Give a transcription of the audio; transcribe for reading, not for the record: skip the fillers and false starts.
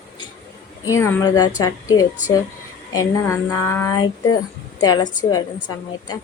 ഇനി നമ്മളിതാ ചട്ടി വെച്ച് എണ്ണ നന്നായിട്ട് തിളച്ച് വരുന്ന സമയത്ത്.